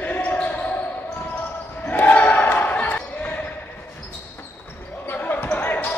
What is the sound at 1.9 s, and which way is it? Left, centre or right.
Basketball bounce, left.